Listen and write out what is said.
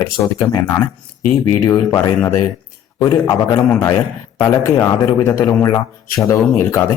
പരിശോധിക്കാം എന്നാണ് ഈ വീഡിയോയിൽ പറയുന്നത്. ഒരു അപകടമുണ്ടായാൽ തലയ്ക്ക് യാതൊരു വിധത്തിലുമുള്ള ക്ഷതവും ഏൽക്കാതെ.